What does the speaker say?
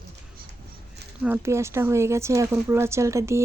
আমার পেঁয়াজটা হয়ে গেছে, এখন পোলার চালটা দিয়ে।